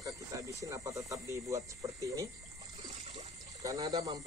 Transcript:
Kita habisin apa tetap dibuat seperti ini? Karena ada manfaat.